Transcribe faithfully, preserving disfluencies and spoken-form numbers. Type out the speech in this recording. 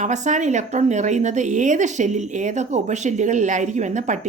അവസാന ഇലക്ട്രോൺ നിറയുന്നത് ഏത് ഷെല്ലിൽ ഏതൊക്കെ ഉപഷെല്ലുകളിലായിരിക്കുമെന്ന് പട്ടിക.